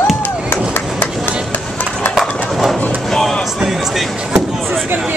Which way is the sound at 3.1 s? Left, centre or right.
Centre.